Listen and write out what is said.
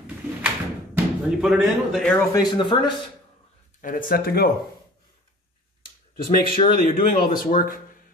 Then you put it in with the arrow facing the furnace, and it's set to go. Just make sure that you're doing all this work.